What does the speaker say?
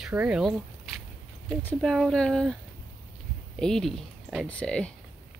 Trail, it's about 80, I'd say.